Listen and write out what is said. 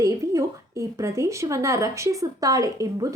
ದೇವಿಯು ಈ ಪ್ರದೇಶವನ್ನು ರಕ್ಷಿಸುತ್ತಾಳೆ ಎಂಬುದು.